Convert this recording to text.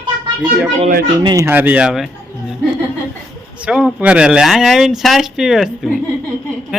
Video quality નહીં સારી આવે. શું કરે લે, અહીંયા આવીને છાશ પીવે છે તું?